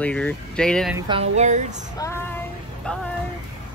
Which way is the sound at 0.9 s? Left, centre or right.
Centre.